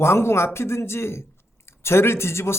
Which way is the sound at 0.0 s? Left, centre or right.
Left.